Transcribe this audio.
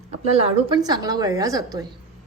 आपला लाडू पण चांगला वळला जातोय.